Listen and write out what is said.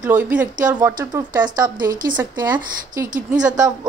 Glowy भी रखती है। और वाटरप्रूफ टेस्ट आप देख ही सकते हैं कि कितनी ज़्यादा।